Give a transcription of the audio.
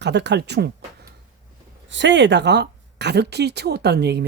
가득할 충, 쇠에다가 가득히 채웠다는 얘기입니다.